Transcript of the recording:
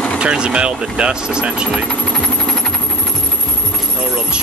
Turns the metal to dust essentially. No real